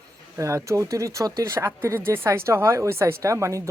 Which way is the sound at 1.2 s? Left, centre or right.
Right.